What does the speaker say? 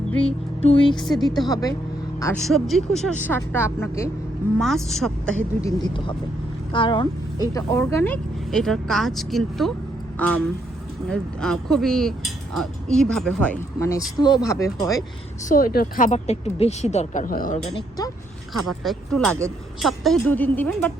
Every 2 উইকসে দিতে হবে। আর সবজি খোসার সারটা আপনাকে মাস সপ্তাহে 2 দিন দিতে হবে, কারণ এটা অর্গানিক, এটার কাজ কিন্তু খুবই ইভাবে হয়, মানে স্লোভাবে হয়। সো এটার খাবারটা একটু বেশি দরকার হয়, অর্গানিকটা খাবারটা একটু লাগে। সপ্তাহে 2 দিন দিবেন, বাট।